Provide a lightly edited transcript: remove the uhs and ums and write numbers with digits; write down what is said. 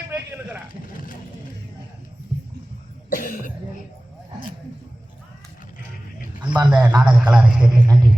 பேசிக்கின்னு. அன்பார்ந்த நாடக கலா ரசிகர்களே, நன்றி.